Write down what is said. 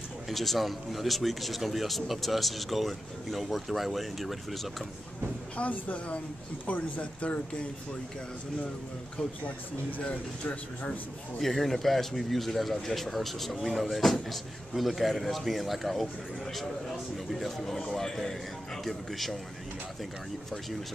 And just, this week it's just going to be up to us to just go and, work the right way and get ready for this upcoming one. How's the importance of that third game for you guys? I know Coach likes to use that as a dress rehearsal for you. Yeah, here in the past we've used it as our dress rehearsal, so we know that we look at it as being like our opener, so, we definitely want to go out there and give a good showing. And, I think our first unit's